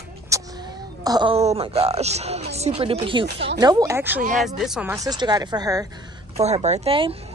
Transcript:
Oh my gosh, super duper cute. Noble actually has this one. My sister got it for her birthday.